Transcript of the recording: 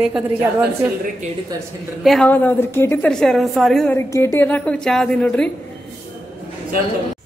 ಬೇಕಂದ್ರೆ ಈಗ ಅಡ್ವಾನ್ಸ್. ಕೇಟಿ ತರ್ಸೇನ್ರಿ. ಏ ಹೌದು ಹೌದ್ರಿ, ಕೇಟಿ ತರ್ಸ್ಯಾರ. ಸಾರಿ ಸಾರಿ, ಕೇಟಿ ಅನ್ನಕ್ಕೆ ಚಾ ಅದಿ ನೋಡ್ರಿ.